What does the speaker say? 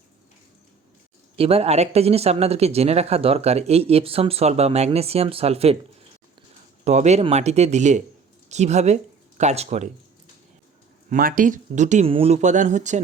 এবার আরেকটা জিনিস আপনাদেরকে জেনে রাখা দরকার, এই এপসম সল্ট বা ম্যাগনেসিয়াম সালফেট টবের মাটিতে দিলে কিভাবে কাজ করে। মাটির দুটি মূল উপাদান হচ্ছে।